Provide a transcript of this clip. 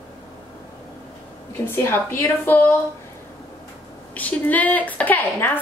You can see how beautiful she looks. Okay, now